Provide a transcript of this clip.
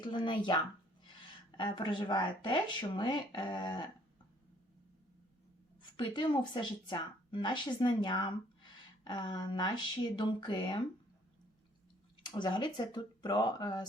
Я проживає те, що ми впитуємо все життя, наші знання, наші думки. Взагалі, це тут про